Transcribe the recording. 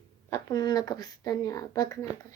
Bak bunun da kapısı dönüyor. Bakın arkadaşlar.